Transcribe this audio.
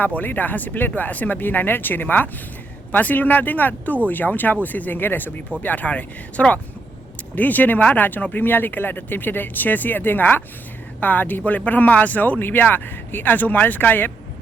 ပေါ့လေဒါ Hansi Flick အတွက်အဆင်မပြေနိုင်တဲ့အခြေအနေမှာဘာစီလိုနာအသင်းကသူ့ကိုရောင်းချဖို့စီစဉ်ခဲ့တယ်ဆိုပြီးဖော်ပြထားတယ်ဆိုတော့ဒီအခြေအနေမှာဒါကျွန်တော် Premier League ကလပ်အသင်းဖြစ်တဲ့ Chelsea အသင်းကဒီပေါ့လေပထမဆုံးနည်းပြဒီ Enzo Maresca ရဲ့